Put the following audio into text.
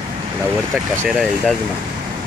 La huerta casera del Dasma.